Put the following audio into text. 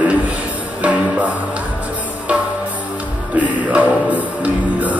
Ich die Macht, die Augenlider.